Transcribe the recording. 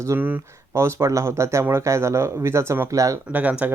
अजून पाऊस पडला होता, त्यामुळे काय झालं, विजा चमकल्या, ढगांचा.